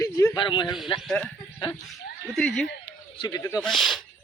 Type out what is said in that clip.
બરાબર, હું હેડું. ના. ઉતરી ગયું. શું કીધું તો આપણે?